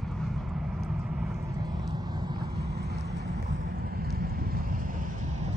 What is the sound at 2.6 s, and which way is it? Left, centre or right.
Vehicle, right.